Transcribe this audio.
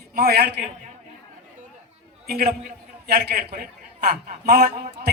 ಮಾವ, ಎರಡು ಕೈ ಹಿಂಗಡ, ಎರಡು ಕೈ ಹಿಡ್ಕೊರಿ. ಹಾ ಮಾವ.